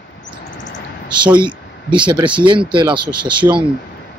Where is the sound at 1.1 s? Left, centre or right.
Centre.